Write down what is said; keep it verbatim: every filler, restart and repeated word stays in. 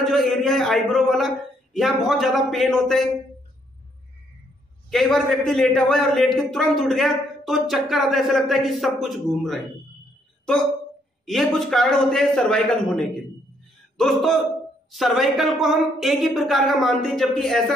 जो एरिया है आईब्रो वाला, यहाँ बहुत ज्यादा पेन होता है। कई बार व्यक्ति लेटा हुआ है और लेट के तुरंत उठ गया तो चक्कर आता है, ऐसा लगता है कि सब कुछ घूम रहा है। तो ये कुछ कारण होते हैं सर्वाइकल होने के। दोस्तों सर्वाइकल को हम एक ही प्रकार का मानते हैं, जबकि ऐसा